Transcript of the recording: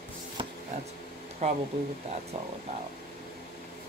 That's probably what that's all about.